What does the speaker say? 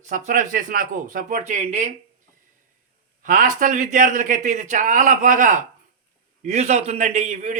Subscribe చేసి నాకు support చేయండి. హాస్టల్ విద్యార్థులకైతే ఇది చాలా బాగా యూజ్ అవుతుందండి ఈ వీడియో.